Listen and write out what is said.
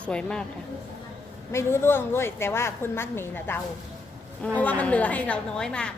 สวยมากค่ะ ไม่รู้เรื่องด้วย แต่ว่าคุณมัดหมี่น่ะเดา เพราะว่ามันเหลือให้เราน้อยมาก